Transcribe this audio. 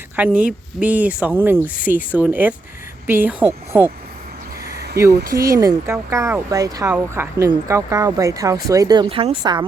คันนี้ B 2140S ปี 66 อยู่ที่ 199 ใบเทาค่ะ 199 ใบเทาสวยเดิมทั้ง 3